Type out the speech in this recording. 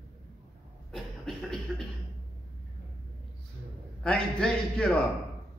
أعزائي الكرام.